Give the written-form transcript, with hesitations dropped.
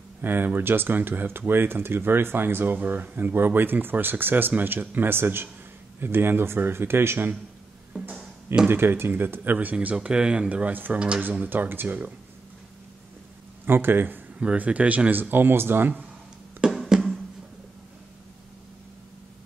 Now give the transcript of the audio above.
And we're just going to have to wait until verifying is over, and we're waiting for a success message at the end of verification, indicating that everything is okay and the right firmware is on the target yo-yo. Okay, verification is almost done.